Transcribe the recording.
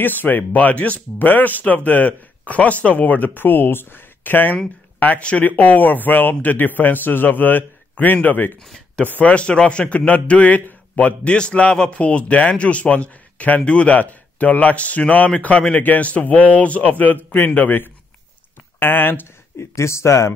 This way, by this burst of the crust of over the pools, can actually overwhelm the defenses of the Grindavik. The first eruption could not do it, but these lava pools, dangerous ones, can do that. They're like tsunami coming against the walls of the Grindavik. And this time,